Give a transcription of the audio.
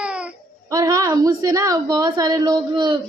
और हाँ, मुझसे ना बहुत सारे लोग